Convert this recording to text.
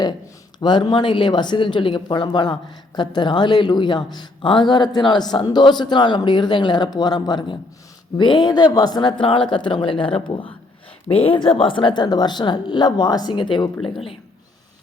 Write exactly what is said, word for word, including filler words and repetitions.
வருமானம் இல்லை, வசதின்னு சொல்லி புலம்பலாம். கர்த்தர் ஹல்லேலூயா ஆகாரத்தினால் சந்தோஷத்தினால் நம்முடைய இருதயங்களை நிரப்புவாராம் பாருங்க. வேத வசனத்தினால கர்த்தர் உங்களை நிரப்புவார். வேத வசனத்தை அந்த வருஷம் நல்லா வாசிங்க தேவ பிள்ளைகளே.